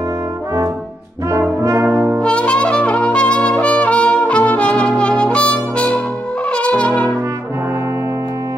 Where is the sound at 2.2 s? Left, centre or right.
Centre.